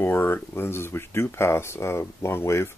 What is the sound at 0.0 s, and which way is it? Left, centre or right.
Speech, left.